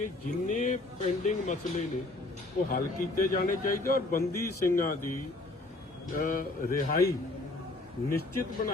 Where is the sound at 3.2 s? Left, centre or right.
Left.